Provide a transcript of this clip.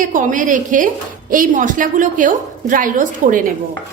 কমে রেখে এই মশলাগুলোকেও ড্রাই রোস্ট করে নেব।